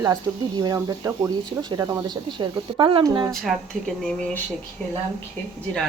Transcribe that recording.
Last অব্দি ডিমের অমলেটটাও করিয়েছিল, সেটা তোমাদের সাথে শেয়ার করতে পারলাম না। ছাদ থেকে নেমে এসে খেলাম, খেয়ে যে।